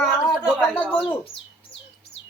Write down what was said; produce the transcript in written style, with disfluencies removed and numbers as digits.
ગોપાલનાથ બોલું.